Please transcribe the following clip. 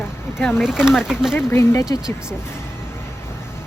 इथे अमेरिकन मार्केटमध्ये भेंड्याचे चिप्स आहेत.